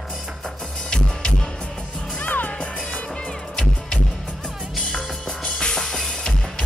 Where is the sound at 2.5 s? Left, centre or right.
Centre.